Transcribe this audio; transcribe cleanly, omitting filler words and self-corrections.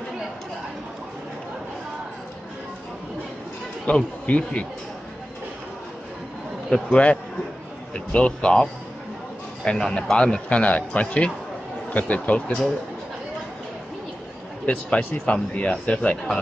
So juicy. The bread is so soft, and on the bottom it's kind of like crunchy because they toasted it. A bit spicy from the there's like.